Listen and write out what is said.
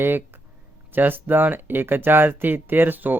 1, Jasdan 1000થી 1300.